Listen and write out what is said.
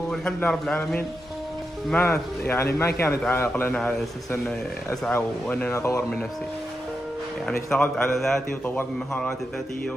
والحمد لله رب العالمين ما كانت عائق لنا على أساس أن أسعى وأن أنا أطور من نفسي. يعني اشتغلت على ذاتي وطورت من مهاراتي الذاتية.